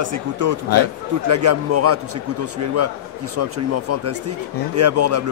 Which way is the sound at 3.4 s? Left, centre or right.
Right.